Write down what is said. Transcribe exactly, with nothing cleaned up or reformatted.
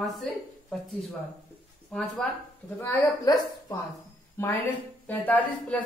पांच से पच्चीस बार, पांच बार, तो कितना आएगा प्लस पांच, माइनस पैंतालीस प्लस।